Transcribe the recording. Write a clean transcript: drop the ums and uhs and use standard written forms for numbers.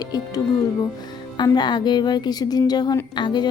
একটু ঘুরবো। আমরা আগের বার কিছুদিন যখন আগে।